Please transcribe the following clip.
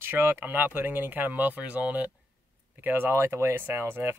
Truck. I'm not putting any kind of mufflers on it because I like the way it sounds. And if